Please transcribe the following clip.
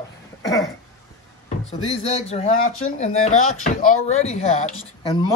So these eggs are hatching, and they've actually already hatched, and